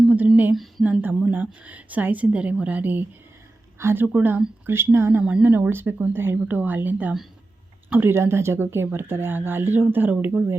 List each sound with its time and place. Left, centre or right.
0.5 s speech: centre
0.9 s a woman's voice: right
5.2 s a woman's voice: centre